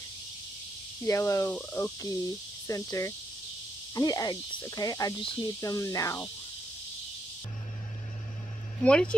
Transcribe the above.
Yellow, oaky center. I need eggs, okay? I just need them now. What did you